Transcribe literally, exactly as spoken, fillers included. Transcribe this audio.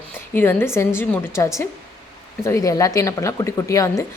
இது வந்து செஞ்சு முடிச்சாச்சு. ஸோ இது எல்லாத்தையும் என்ன பண்ணலாம், குட்டி குட்டியாக வந்து.